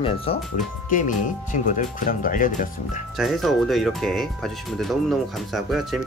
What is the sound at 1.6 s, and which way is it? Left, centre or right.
Speech, left.